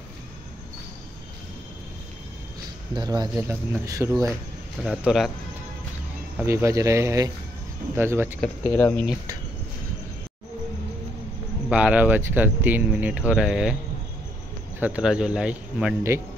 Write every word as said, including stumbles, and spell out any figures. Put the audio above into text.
दरवाजे लगना शुरू है रातों रात। अभी बज रहे हैं दस बजकर तेरह मिनट, बारह बजकर तीन मिनट हो रहे हैं, सत्रह जुलाई मंडे।